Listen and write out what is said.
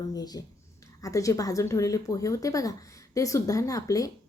घ्यायचे. आता जे भाजून ठेवलेले पोहे होते बघा, ते सुद्धा ना आपले.